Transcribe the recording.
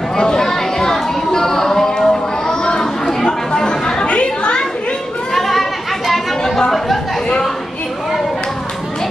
Kalau ada anak bodoh nggak sih?